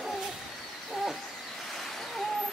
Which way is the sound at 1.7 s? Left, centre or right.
Centre.